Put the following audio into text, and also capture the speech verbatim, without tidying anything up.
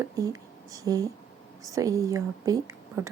ဤရေဆွေယောပိ။